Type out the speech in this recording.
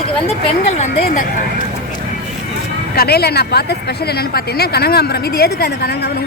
வந்து பெண்கள் வந்து இந்த கடையில் நான் பார்த்த ஸ்பெஷல் என்னன்னு பார்த்தீங்கன்னா கனகாம்பரம். இது எதுக்கு அந்த கனகாம்பரம்?